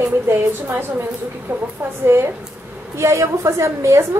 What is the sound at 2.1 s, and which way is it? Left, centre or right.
A woman's voice, right.